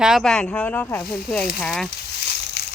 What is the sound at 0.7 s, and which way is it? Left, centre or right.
Speech, left.